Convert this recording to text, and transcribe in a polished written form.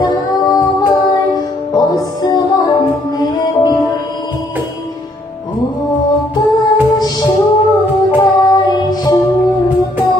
තමයි ඔසවන්නෙමි. ඔබ ශුද්ධයි ශුද්ධයි.